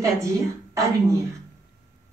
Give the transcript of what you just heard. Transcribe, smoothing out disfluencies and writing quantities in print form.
C'est-à-dire, à l'unir.